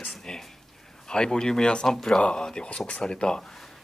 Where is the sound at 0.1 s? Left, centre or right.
Centre.